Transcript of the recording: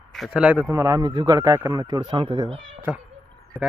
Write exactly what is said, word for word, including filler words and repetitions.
तर चला एकदा तुम्हाला आम्ही जुगाड काय करणार तेवढं सांगतो त्याचा. चल. काय.